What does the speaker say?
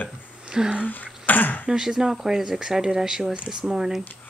No, she's not quite as excited as she was this morning.